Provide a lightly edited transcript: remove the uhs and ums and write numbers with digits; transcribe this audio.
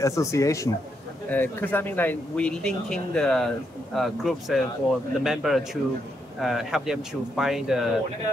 Association? Because I mean, like, we linking the groups for the member to help them to find the